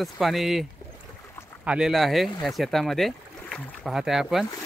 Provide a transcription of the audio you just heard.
पाणी आलेलं आहे या शेतामध्ये, पाहत आहे आपण.